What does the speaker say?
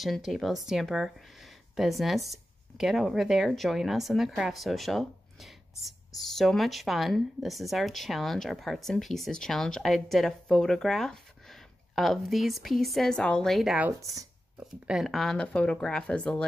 Table Stamper business. Get over there, join us in the Craft Social. It's so much fun. This is our challenge, our parts and pieces challenge. I did a photograph of these pieces all laid out, and on the photograph is a